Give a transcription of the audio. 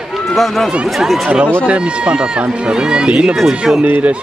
Tongava nareo amin'ny sabotsy fa Raha ohatra hoe misy fandravan-dry zareo. Dia inona position ny?